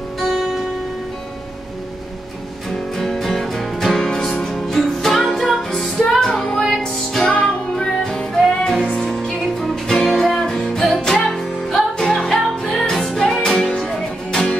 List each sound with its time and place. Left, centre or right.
0.2 s music: centre
3.0 s music: centre
6.8 s music: centre
8.4 s music: centre
8.8 s music: left
9.4 s music: centre
13.4 s music: centre